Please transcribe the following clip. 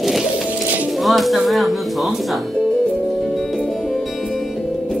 Å, stemmer det. Han begynner å tårne seg.